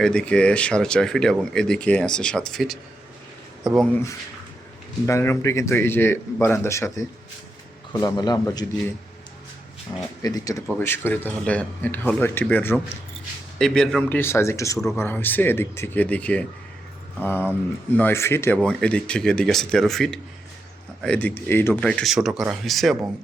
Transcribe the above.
এদিকে 4.5 ফিট এবং এদিকে আছে 7 ফিট। এবং ডাইনিং রুমটি কিন্তু এই যে বারান্দার সাথে খোলামেলা। আমরা যদি এদিকটাতে প্রবেশ করি তাহলে এটা হলো একটি বেডরুম। এই বেডরুমটি সাইজ একটু ছোটো করা হয়েছে, এদিক থেকে এদিকে 9 ফিট এবং এদিক থেকে এদিকে আছে 13 ফিট। এই রুমটা একটু ছোটো করা হয়েছে এবং।